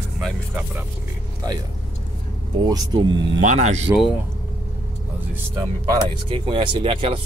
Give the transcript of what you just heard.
Vai me ficar bravo comigo. Tá aí, ó. Posto Manajó. Nós estamos em Paraíso. Quem conhece ali é aquela